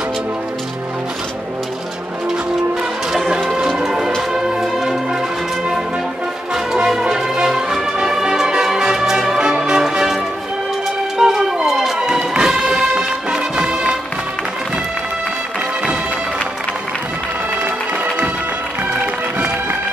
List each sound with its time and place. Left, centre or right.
3.1 s music: centre
6.5 s music: centre
11.7 s music: centre
12.0 s music: right